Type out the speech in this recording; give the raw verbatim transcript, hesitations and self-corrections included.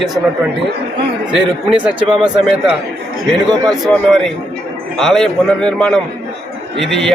చేస్తున్నటువంటి శ్రీ రుక్మిణి సత్యభామ సమేత వేణుగోపాల స్వామి వారి ఆలయ పునర్నిర్మాణం ఇది.